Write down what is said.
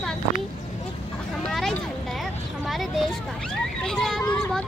बाकी एक हमारा ही झंडा है, हमारे देश का, तो इसलिए यार मुझे बहुत।